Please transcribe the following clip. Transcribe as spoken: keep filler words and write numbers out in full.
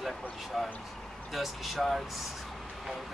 Leopard sharks, dusky sharks.